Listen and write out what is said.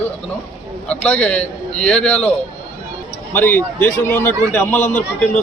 అతను అట్లాగే ఈ ఏరియాలో మరి దేశంలో ఉన్నటువంటి అమ్మలందరూ పుట్టినరోజు.